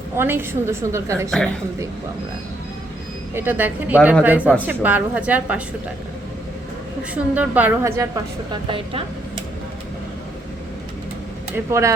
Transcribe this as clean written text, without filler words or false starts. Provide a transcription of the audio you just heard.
অনেক সুন্দর সুন্দর কালেকশন এখন দেখবো আমরা। এটা দেখেন, এটার প্রাইস হচ্ছে 12,500 টাকা। খুব সুন্দর, 12,500 টাকা এটা। এরপরে।